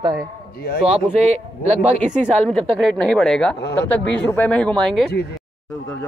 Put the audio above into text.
है। तो आप उसे लगभग इसी साल में जब तक रेट नहीं बढ़ेगा तब तक 20 रुपए में ही घुमाएंगे। जी जी।